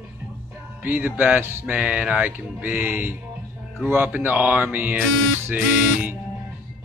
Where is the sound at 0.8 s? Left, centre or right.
Right.